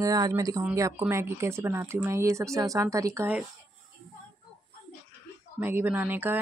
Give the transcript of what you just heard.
आज मैं दिखाऊंगी आपको मैगी कैसे बनाती हूँ मैं। ये सबसे आसान तरीका है मैगी बनाने का।